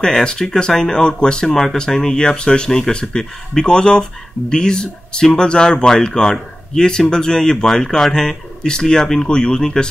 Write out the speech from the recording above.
Asterisk का sign और question mark का साइन है, ये आप सर्च नहीं कर सकते because of these symbols are wild card. ये सिंबल्स जो हैं ये वाइल्ड कार्ड हैं, इसलिए आप इनको यूज़ नहीं कर।